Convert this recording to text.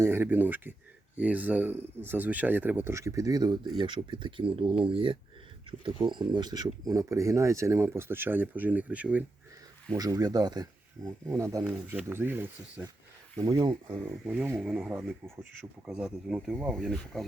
Гребіножки. І зазвичай треба трошки підвідувати, якщо під таким от углом є, щоб тако, от бачите, щоб вона перегинається, немає постачання поживних речовин, може ув'ядати. От. Ну, вона дана вже дозріла, це все. В моєму винограднику хочу, щоб показати, звернути увагу, я не показую.